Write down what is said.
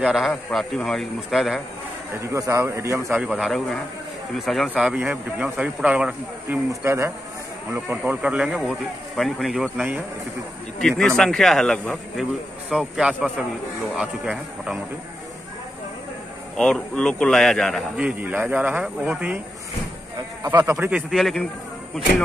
जा रहा है। पूरा टीम हमारी मुस्तैद है। एसडीपीओ साहब, एडीएम साहब भी पधारे हुए हैं, सिविल सर्जन साहब भी हैं, डीपीएम साहब भी, पूरा हमारा टीम मुस्तैद है। हम लोग कंट्रोल कर लेंगे, बहुत ही पैनिक होने की जरूरत नहीं है। कितनी संख्या है लगभग? करीब 100 के आसपास सभी लोग आ चुके हैं मोटा मोटी। और लोग को लाया जा रहा है? जी जी, लाया जा रहा है। बहुत ही अफरा तफरी की स्थिति है, लेकिन कुछ ही।